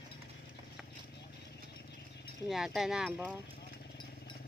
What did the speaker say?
หญ้าใต้น้ำบ่